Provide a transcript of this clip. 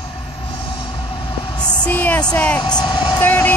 CSX 30.